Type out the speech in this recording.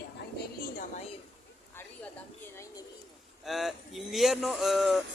Hay neblina, Mair. Arriba también hay neblina. Invierno.